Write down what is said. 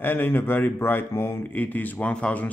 And in a very bright mode, it is 1000.